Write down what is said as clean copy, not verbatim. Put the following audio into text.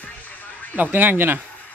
Đọc tiếng Anh xem nào.